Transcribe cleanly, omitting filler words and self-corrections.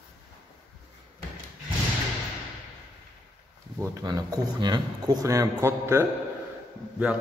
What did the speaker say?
Вот mana кухня. Кухня ham katta. Bu.